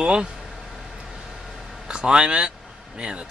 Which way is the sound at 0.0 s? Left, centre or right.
Centre.